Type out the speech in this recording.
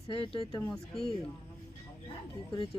সেটাই তো মুশকিল, কী করে।